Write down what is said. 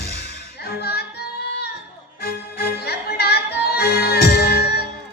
ಲಪಾತ ಲಪಡಾತ.